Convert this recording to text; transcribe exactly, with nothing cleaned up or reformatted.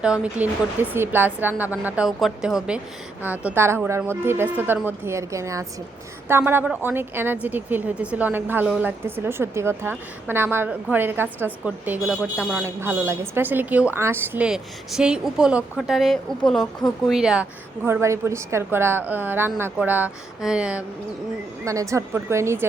আমি ক্লিন করতেছি, প্লাস রান্না বান্নাটাও করতে হবে। তো তাড়াহুড়ার মধ্যেই, ব্যস্ততার মধ্যেই আর কি আমি আছি। তো আমার আবার অনেক এনার্জেটিক ফিল হইতেছিল, অনেক ভালো লাগতেছিল সত্যি কথা। মানে আমার ঘরের কাজ টাজ করতে, এগুলো করতে আমার অনেক ভালো লাগে। স্পেশালি কেউ আসলে সেই উপলক্ষটারে উপলক্ষ কইরা ঘর বাড়ি পরিষ্কার করা, রান্না করা, মানে ঝটপট করে নিজের।